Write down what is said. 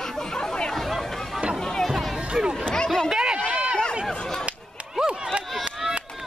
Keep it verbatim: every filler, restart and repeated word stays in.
Come on, get it! Woo!